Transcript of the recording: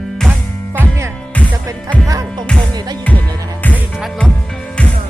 ฟังเนี่ยจะเป็นข้างๆตรงๆเนี่ยได้ยินหมดเลยนะฮะได้ยินชัดเนาะ